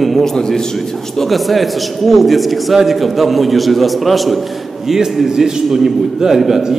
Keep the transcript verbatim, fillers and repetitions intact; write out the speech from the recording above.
Можно здесь жить. Что касается школ, детских садиков, да, многие же из вас спрашивают, есть ли здесь что-нибудь. Да, ребят,